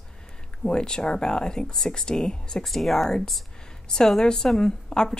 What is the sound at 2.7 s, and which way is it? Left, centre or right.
A woman's voice, centre.